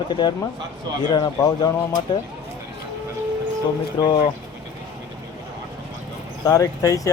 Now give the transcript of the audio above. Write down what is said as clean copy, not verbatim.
Market યાર્ડમાં જીરાના ભાવ જાણવા માટે. તો મિત્રો, તારીખ થઈ છે.